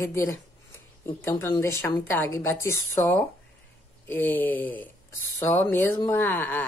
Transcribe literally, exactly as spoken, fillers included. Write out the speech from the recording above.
Então, para não deixar muita água, e bati só, é, só mesmo a,